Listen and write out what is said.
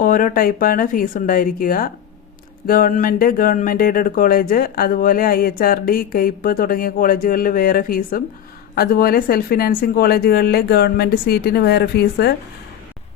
ഓരോ ടൈപ്പാണ് ഫീസ് ഉണ്ടായിരിക്കുക. Government, government aided college, അതുപോലെ IHRD, Cape തുടങ്ങിയ കോളേജുകളിൽ വേറെ ഫീസും, അതുപോലെ സെൽഫ് ഫിനാൻസിങ് കോളേജുകളിലെ ഗവൺമെൻറ് സീറ്റിന് വേറെ ഫീസ്.